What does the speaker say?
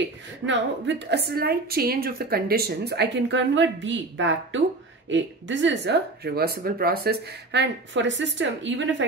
Now, with a slight change of the conditions, I can convert B back to A. This is a reversible process, and for a system, even if I